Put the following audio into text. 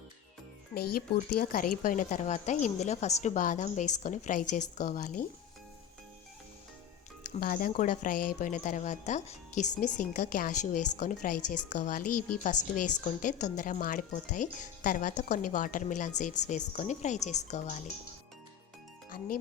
నెయ్యి పూర్తిగా కరిగిపోయిన తర్వాత ఇందులో ఫస్ట్ బాదం వేసుకొని ఫ్రై చేసుకోవాలి. బాదం కూడా ఫ్రై అయిపోయిన తర్వాత కిస్మిస్ ఇంకా క్యాషు వేసుకొని ఫ్రై చేసుకోవాలి. ఇవి ఫస్ట్ వేసుకుంటే తొందరగా మాడిపోతాయి. తర్వాత కొన్ని water melon seeds వేసుకొని ఫ్రై చేసుకోవాలి. అన్నీ.